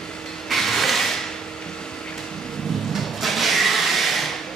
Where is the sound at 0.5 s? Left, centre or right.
Centre.